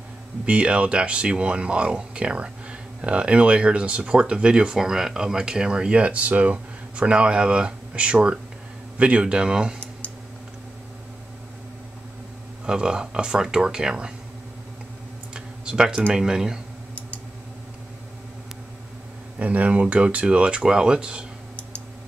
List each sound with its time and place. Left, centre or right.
0.5 s speech: right
12.6 s speech: centre
15.3 s tick-tock: centre
16.1 s speech: centre
19.3 s speech: right